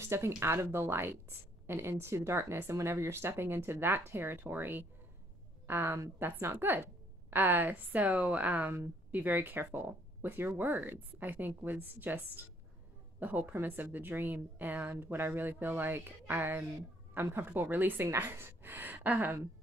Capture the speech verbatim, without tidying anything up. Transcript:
Stepping out of the light and into the darkness. And whenever you're stepping into that territory, um, that's not good. Uh, so um, be very careful with your words, I think was just the whole premise of the dream, and what I really feel like I'm, I'm comfortable releasing that. um,